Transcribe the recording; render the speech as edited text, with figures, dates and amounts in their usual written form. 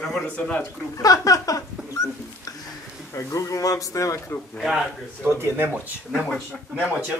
Ne može se naći Krupa. A Google Maps nema Krupu. To ti je nemoć, nemoć, nemoć.